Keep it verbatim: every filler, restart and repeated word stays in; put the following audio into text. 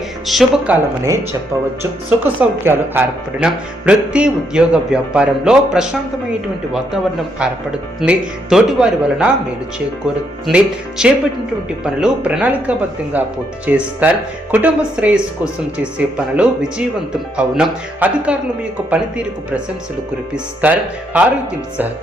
శుభకాలమనే చెప్పవచ్చు. సుఖ సౌఖ్యాలు ఏర్పడిన వృత్తి, ఉద్యోగ, వ్యాపారంలో ప్రశాంతమైనటువంటి వాతావరణం ఏర్పడుతుంది. తోటివారి వలన మేలు చేకూరుతుంది. చేపట్టినటువంటి పనులు ప్రణాళికాబద్ధంగా పూర్తి చేస్తారు. కుటుంబ శ్రేయస్సు కోసం చేసే పనులు విజయవంతం అవును. అధికారులు మీ యొక్క పనితీరుకు ప్రశంసలు కురిపిస్తారు. ఆరోగ్యం సహ.